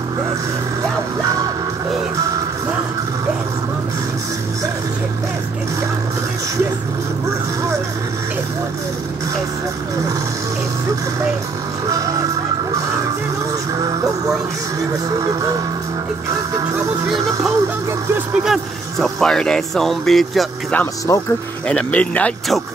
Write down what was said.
That is out loud is my daddy's mama. That shit fast, get down the planet. Yes, Bruce Carter is Wonder Woman, is Superman, is Superman. She has magical powers that only the world has never seen before. Because the troubles here in the Podunk have just begun. So fire that son bitch up, because I'm a smoker and a midnight toker.